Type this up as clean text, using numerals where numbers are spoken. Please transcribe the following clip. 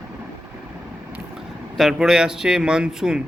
তারপরে আসছে মনসুন।